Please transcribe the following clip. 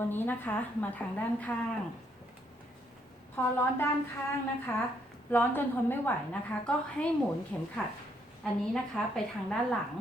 นี้นะคะมาทางด้านข้าง พอร้อนด้านข้างนะคะ ร้อนจนทนไม่ไหวนะคะ ก็ให้หมุนเข็มขัดอันนี้นะคะไปทางด้านหลัง